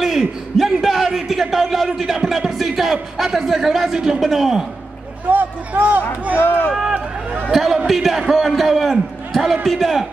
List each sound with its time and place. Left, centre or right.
0.0 s a man's voice: centre
5.3 s speech: right
6.3 s speech: left
7.5 s a man's voice: centre